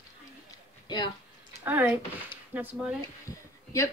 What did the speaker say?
Yeah. Alright, that's about it. Yep.